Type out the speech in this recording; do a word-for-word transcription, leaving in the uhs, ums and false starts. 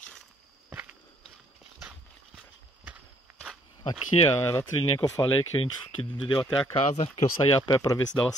Aqui era a trilhinha que eu falei que a gente que deu até a casa, que eu saí a pé pra ver se dava.